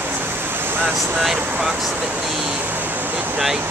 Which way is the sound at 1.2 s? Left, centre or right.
Centre.